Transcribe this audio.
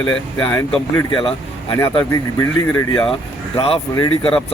तें हांवें कंप्लीट केलां आनी आतां ती बिल्डींग रेडी आहा, ड्राफ्ट रेडी करप.